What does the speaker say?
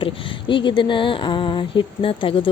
ಈಗ ಇದನ್ನು ಹಿಟ್ಟನ್ನ ತೆಗೆದು.